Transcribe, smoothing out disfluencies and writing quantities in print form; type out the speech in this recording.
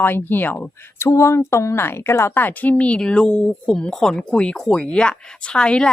อยเหี่ยว ช่วงตรงไหนก็แล้วแต่ที่มีรูขุมขนขุยๆอ่ะใช้แล้ว